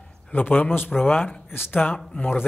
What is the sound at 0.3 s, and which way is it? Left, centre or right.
Speech, left.